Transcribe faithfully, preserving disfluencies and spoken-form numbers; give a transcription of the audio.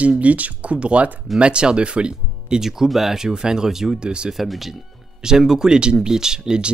Jean bleach, coupe droite, matière de folie. Et du coup, bah, je vais vous faire une review de ce fameux jean. J'aime beaucoup les jeans bleach, les jeans.